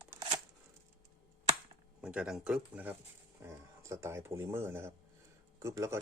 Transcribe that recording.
มันจะดังกรึบนะครับ สไตล์โพลิเมอร์นะครับ กรึบแล้วก็